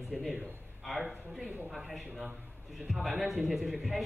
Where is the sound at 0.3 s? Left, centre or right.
Centre.